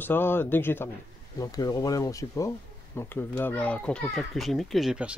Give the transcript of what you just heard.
Ça dès que j'ai terminé. Donc revoilà mon support. Donc là, ma contreplaque que j'ai mis, que j'ai percé.